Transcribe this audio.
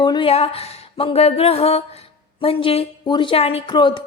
बोलूया. मंगळ ग्रह म्हणजे ऊर्जा आणि क्रोध.